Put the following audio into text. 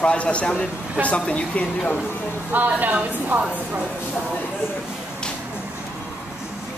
Surprised I sounded? There's something you can't do? No, it's not surprising.